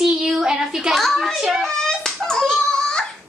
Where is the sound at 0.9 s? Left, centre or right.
Centre.